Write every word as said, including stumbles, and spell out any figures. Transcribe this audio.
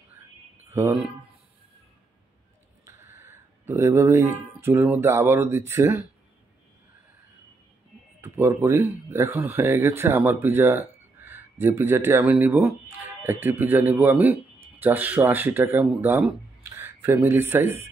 এখন তো এভাবেই চুলের মধ্যে আবারও দিচ্ছে একটু পরপরই। এখন হয়ে গেছে আমার পিৎজা। যে পিৎজাটি আমি নিব, একটি পিৎজা নিব আমি, চারশো আশি টাকা দাম, ফ্যামিলি সাইজ।